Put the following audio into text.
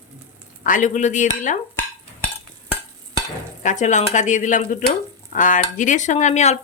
আলুগুলো দিয়ে দিলাম, কাঁচা লঙ্কা দিয়ে দিলাম দুটো, আর জিরের সঙ্গে আমি অল্প।